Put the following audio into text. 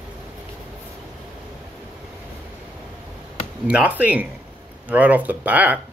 Nothing right off the bat.